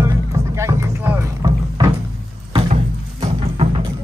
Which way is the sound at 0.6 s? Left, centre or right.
Centre.